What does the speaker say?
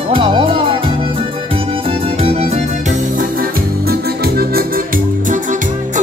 Hola, hola.